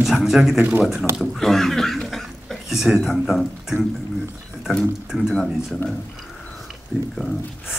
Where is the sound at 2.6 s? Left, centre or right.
Centre.